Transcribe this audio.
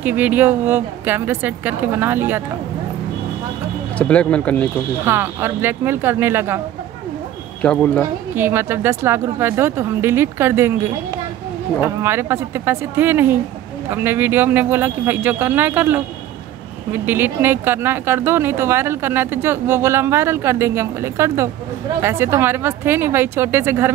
की वीडियो वो कैमरे सेट करके बना लिया था। अच्छा, ब्लैकमेल करने की कोशिश। हाँ, और ब्लैकमेल करने लगा। क्या बोल रहा? कि मतलब 10 लाख रुपए दो तो हम डिलीट कर देंगे। तो हमारे पास इतने पैसे थे नहीं, तो हमने वीडियो हमने बोला कि भाई जो करना है कर लो, डिलीट नहीं करना है कर दो, नहीं तो वायरल करना है तो जो वो बोला हम वायरल कर देंगे, हम बोले कर दो। पैसे तो हमारे पास थे नहीं भाई, छोटे से घर।